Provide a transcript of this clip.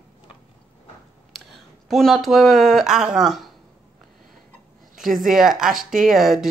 Pour notre hareng, je les ai achetés.